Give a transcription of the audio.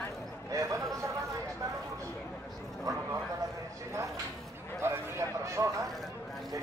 Bueno, pues hermano, ahí estamos. Con honor de la Virgencita, para aquella persona.